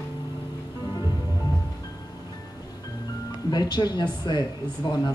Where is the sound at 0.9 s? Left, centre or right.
Left.